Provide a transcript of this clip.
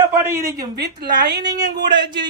படி இருக்கும். வித் லைனிங்கும் கூட.